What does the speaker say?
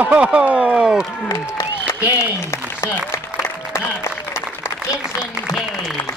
Game, set, match, Jensen Perry.